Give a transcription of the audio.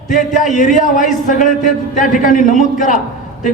ते त्या area wise सगळे ते त्या ठिकाणी नमूद करा. ते.